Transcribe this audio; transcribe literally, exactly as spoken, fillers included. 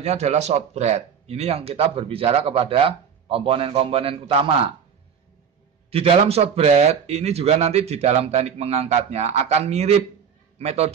Adalah shotbread. Ini yang kita berbicara kepada komponen-komponen utama. Di dalam shotbread ini juga nanti di dalam teknik mengangkatnya akan mirip metode.